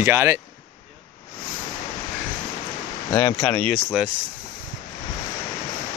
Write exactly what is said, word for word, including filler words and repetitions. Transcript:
You got it? I think I'm kind of useless.